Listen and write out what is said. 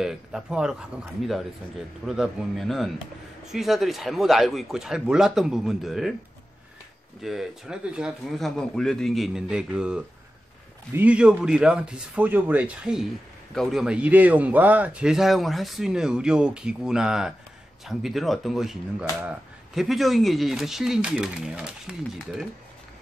납품하러 가끔 갑니다. 그래서 이제 돌아다 보면은 수의사들이 잘못 알고 있고 잘 몰랐던 부분들, 이제 전에도 제가 동영상 한번 올려드린 게 있는데, 그 reusable이랑 disposable의 차이, 그러니까 우리가 막 일회용과 재사용을 할 수 있는 의료기구나 장비들은 어떤 것이 있는가. 대표적인 게 이제 이런 syringe용이에요. Syringe들.